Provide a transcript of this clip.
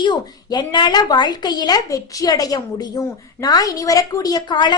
என்னால வாழ்க்கையில வெற்றி அடைய முடியும். நான் இனி வரக்கூடிய கால.